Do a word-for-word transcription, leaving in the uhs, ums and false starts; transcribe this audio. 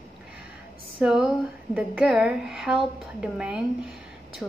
So the girl helped the man to.